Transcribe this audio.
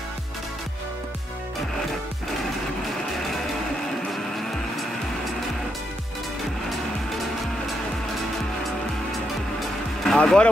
Agora